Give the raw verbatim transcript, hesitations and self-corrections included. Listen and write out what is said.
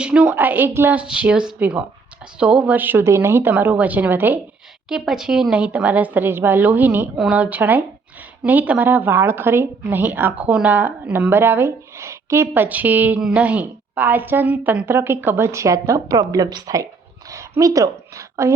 રોજનું આ એક ગ્લાસ જ્યુસ પીવો, સો વર્ષ સુધી નહીં તમારું વજન વધે કે પછી નહીં તમારા શરીરમાં લોહીની ઉણપ જણાય, નહીં તમારા વાળ ખરે, નહીં આંખોના નંબર આવે કે પછી નહીં પાચન તંત્ર કે કબજિયાતનો પ્રોબ્લેમ્સ થાય. મિત્રો, અહીંયા.